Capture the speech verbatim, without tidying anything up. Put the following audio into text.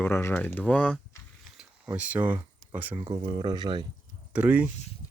Врожай два. Ось о, пасинковий урожай три.